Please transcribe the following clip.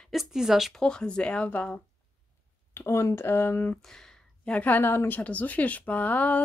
ist dieser Spruch sehr wahr. Und ja, keine Ahnung, ich hatte so viel Spaß.